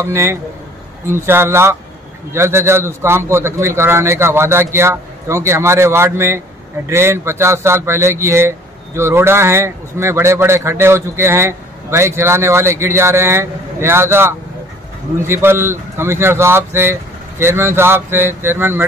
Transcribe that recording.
ने इंशाअल्लाह जल्द से जल्द उस काम को तकमील कराने का वादा किया, क्योंकि हमारे वार्ड में ड्रेन 50 साल पहले की है, जो रोडा हैं उसमें बड़े बड़े खड्डे हो चुके हैं, बाइक चलाने वाले गिर जा रहे हैं। लिहाजा म्यूनसिपल कमिश्नर साहब से, चेयरमैन साहब से, चेयरमैन।